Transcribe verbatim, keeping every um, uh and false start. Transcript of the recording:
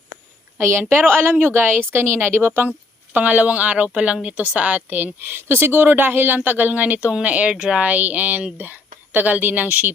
Ayan. Pero alam nyo guys, kanina, di ba pang pangalawang araw pa lang nito sa atin. So siguro dahil ang tagal nga nitong na air dry and tagal din ng shipping.